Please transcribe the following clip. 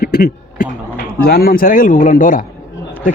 জান মান ছেড়ে গেল বললাম ডরা।